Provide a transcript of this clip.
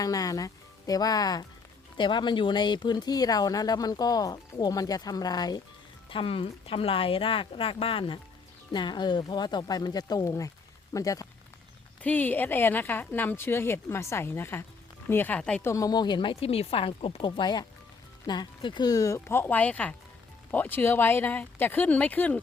างนานะ แต่ว่ามันอยู่ในพื้นที่เรานะ แล้วมันก็กลัวมันจะทำลายรากบ้านนะเออเพราะว่าต่อไปมันจะโตไง มันจะ ที่เอสเอนะคะนำเชื้อเห็ดมาใส่นะคะ นี่ค่ะใต้ต้นมะม่วงเห็นไหมที่มีฟางกลบๆไว้อะนะคือเพาะไว้ค่ะ เพาะเชื้อไว้นะ จะขึ้นไม่ขึ้น